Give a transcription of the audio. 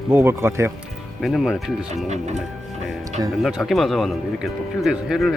먹어볼 것 같아요. 몇 년 만에 필드에서 너무 먹네요. 예. 네. 맨날 작게만 잡았는데 이렇게 또 필드에서 회를.